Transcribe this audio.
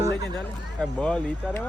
એ બોલ ઈ તારે.